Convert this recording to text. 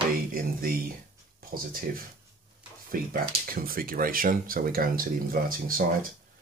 be in the positive feedback configuration. So we're going to the inverting side.